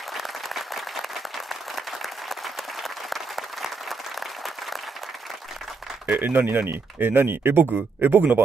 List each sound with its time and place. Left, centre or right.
0.1 s applause: centre
6.0 s speech: right